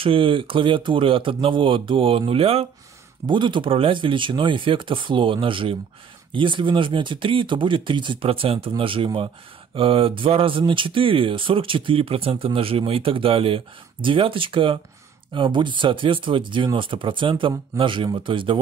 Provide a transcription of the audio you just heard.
Клавиатуры от 1 до 0 будут управлять величиной эффекта Flow, нажим. Если вы нажмете 3, то будет 30% нажима. 2 раза на 4 – 44% нажима и так далее. Девяточка будет соответствовать 90% нажима, то есть довольно.